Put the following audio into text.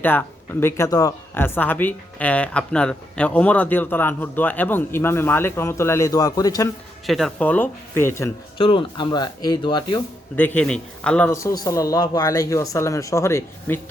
এটা বিখ্যাত সাহাবী আপনার ওমর রাদিয়াল্লাহু তাআলা আনহুর দোয়া এবং ইমামে মালিক রহমতুল্লাহ আলাইহি দোয়া করেছেন, সেটার ফলও পেয়েছেন। চলুন আমরা এই দোয়াটিও দেখে নিই। আল্লাহ রসুল সাল্লাল্লাহু আলাইহি ওয়াসাল্লামের শহরে মৃত্যু।